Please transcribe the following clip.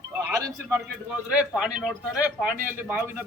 RMC ಮಾರ್ಕೆಟ್ಗೆ ಹೋದ್ರೆ ಪಾಣಿ ನೋಡ್ತಾರೆ, ಪಾಣಿಯಲ್ಲಿ ಮಾವಿನ.